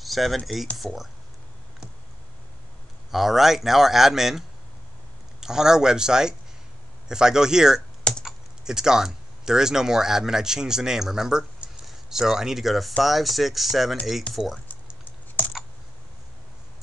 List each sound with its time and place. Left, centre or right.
0.0 s a sound: centre
0.7 s speech: centre
3.1 s speech: centre
14.7 s typing: left